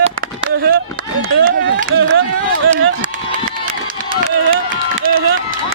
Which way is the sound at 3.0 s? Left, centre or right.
Right.